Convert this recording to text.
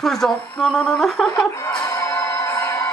Please don't. No, no, no, no.